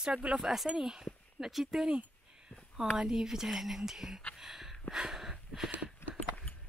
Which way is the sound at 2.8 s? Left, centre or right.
Centre.